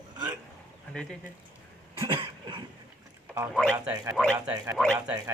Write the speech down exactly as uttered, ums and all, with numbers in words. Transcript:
อันนี้ดิ อ๋อกินน้ำใส่ใครกินน้ำใส่ใครกินน้ำใส่ใคร